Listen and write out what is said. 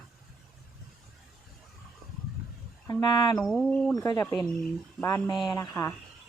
ข้างหน้านู้นก็จะเป็นบ้านแม่นะคะ